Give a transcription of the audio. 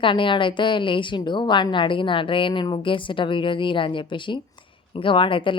కానీ వాడైతే లేచిండు. వాడిని అడిగిన, రే నేను ముగ్గేసేట వీడియో తీరా అని చెప్పేసి. ఇంకా వాడైతే.